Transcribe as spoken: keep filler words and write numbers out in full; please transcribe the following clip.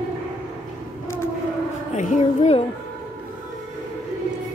I hear Rue.